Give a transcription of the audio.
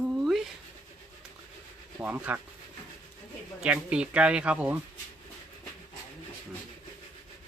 ย หอมคัก แกงปีกไก่ครับผม